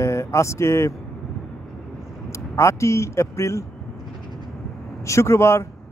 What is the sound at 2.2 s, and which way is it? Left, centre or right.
Speech, left.